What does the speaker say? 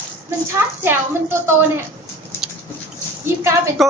มันชัดแจ๋วมันตัวโตเนี่ย29เป็น